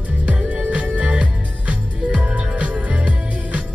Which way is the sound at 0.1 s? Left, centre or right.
Right.